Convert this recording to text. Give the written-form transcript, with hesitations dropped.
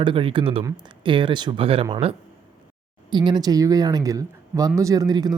കഴിക്കുന്നതും ഏറെ ശുഭകരമാണ്. ഇങ്ങനെ ചെയ്യുകയാണെങ്കിൽ വന്നു ചേർന്നിരിക്കുന്ന.